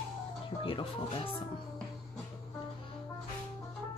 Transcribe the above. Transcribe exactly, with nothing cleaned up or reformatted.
Your beautiful vessel.